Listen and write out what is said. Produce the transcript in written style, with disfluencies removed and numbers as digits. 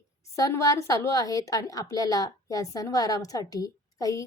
सणवार चालू आहेत आणि आपल्याला या सणवारासाठी काही.